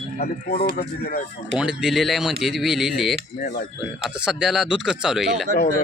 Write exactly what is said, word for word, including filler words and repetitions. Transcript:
आणि कोड होता दिलेला आहे. कोंड दिलेलं आहे म्हणते, वेलेली आहे. मेला. बरं, आता सध्याला दूध कसं चालू आहे हिला? चौदा.